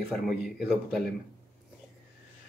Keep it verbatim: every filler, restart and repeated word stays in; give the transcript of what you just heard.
Εφαρμογή, εδώ που τα λέμε.